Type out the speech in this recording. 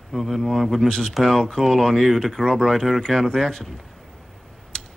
Well, then why would Mrs. Powell call on you to corroborate her account of the accident?